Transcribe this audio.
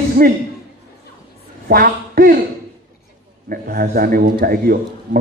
Mismin, fakir. Nek bahasane wong saiki yo.